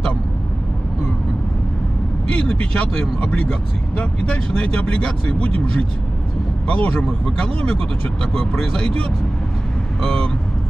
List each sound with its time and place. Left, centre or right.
2.3 s speech: left
8.2 s speech: centre